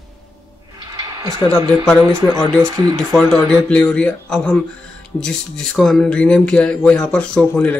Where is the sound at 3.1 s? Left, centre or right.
Centre.